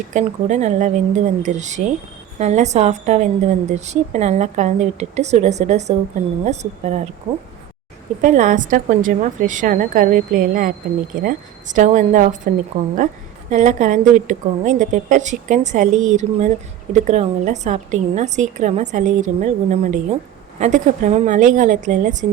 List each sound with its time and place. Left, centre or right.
0.1 s a woman's voice: right
8.2 s a woman's voice: right
13.5 s a woman's voice: right